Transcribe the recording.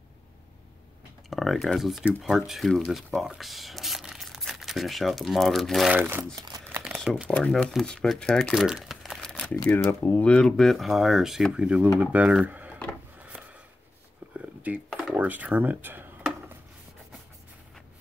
Alright guys, let's do part two of this box. Finish out the Modern Horizons. So far, nothing spectacular. You get it up a little bit higher, see if we can do a little bit better. Deep Forest Hermit.